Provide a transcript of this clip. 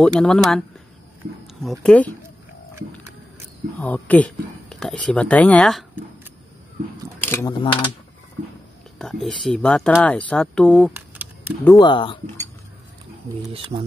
Bautnya teman-teman. Oke. Oke, kita isi baterainya ya. Oke teman-teman, kita isi baterai 1, 2. Wis, mantap.